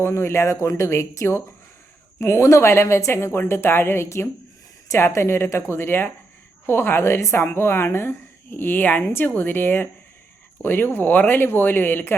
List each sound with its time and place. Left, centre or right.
0.0 s a woman's voice: left